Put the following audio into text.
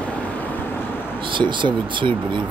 672, believe.